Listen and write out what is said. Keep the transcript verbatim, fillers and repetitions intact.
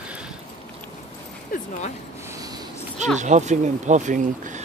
It's not. She's huffing and puffing.